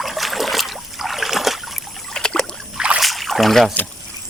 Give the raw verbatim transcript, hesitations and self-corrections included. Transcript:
ট্যাংরা আছে।